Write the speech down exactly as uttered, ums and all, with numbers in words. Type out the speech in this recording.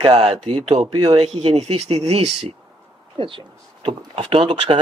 Κάτι το οποίο έχει γεννηθεί στη Δύση. Έτσι είναι. Το, αυτό να το ξεκαθαρίσουμε.